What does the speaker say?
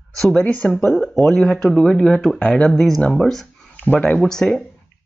So very simple, all you had to do is you had to add up these numbers, but I would say